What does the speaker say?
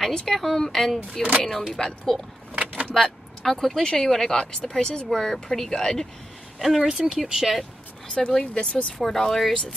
I need to get home and be with Daniel and be by the pool. But I'll quickly show you what I got because the prices were pretty good and there was some cute shit. So I believe this was $4. It's